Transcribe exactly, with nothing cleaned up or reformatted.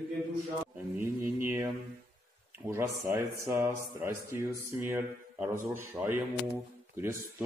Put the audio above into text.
Душа. Ныне не ужасается страстью смерть, разрушаему крестом.